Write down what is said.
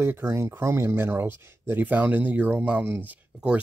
Occurring chromium minerals that he found in the Ural Mountains. Of course,